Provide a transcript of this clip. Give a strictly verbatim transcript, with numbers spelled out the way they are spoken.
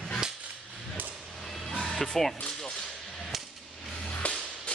Good form. Here we go.